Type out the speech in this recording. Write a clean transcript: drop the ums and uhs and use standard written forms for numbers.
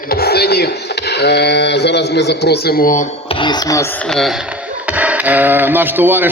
На сцені. Зараз ми запросимо, є у нас наш товариш.